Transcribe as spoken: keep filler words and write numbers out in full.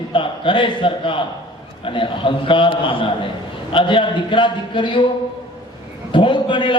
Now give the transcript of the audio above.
ચિંતા કરે સરકાર અને અહંકારમાં ના રહે. આજે આ દીકરા દીકરીઓ ભોગ બનેલા.